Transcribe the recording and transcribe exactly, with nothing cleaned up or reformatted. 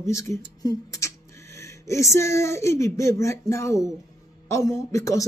Bobrisky. Hmm. He say he be babe right now, omo, because.